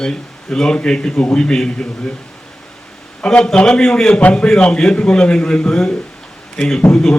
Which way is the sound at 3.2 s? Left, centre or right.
Centre.